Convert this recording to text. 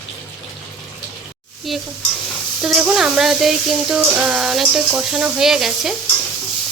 তো দেখুন, আমাদের কিন্তু অনেকটা কষানো হয়ে গেছে।